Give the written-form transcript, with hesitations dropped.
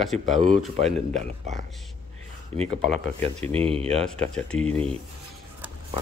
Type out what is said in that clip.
Kasih baut supaya tidak lepas. Ini kepala bagian sini ya sudah jadi ini.